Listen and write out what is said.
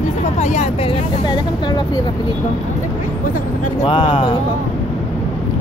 Dice papá ya, espera, espera, déjame esperarlo así rapidito. Voy a sacar Wow.